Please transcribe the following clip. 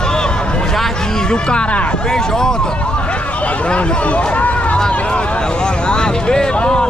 Bom Jardim, viu, caralho? PJ. Tá grande, pô.